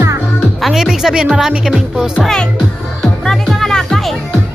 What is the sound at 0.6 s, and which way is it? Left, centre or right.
A woman's voice, centre.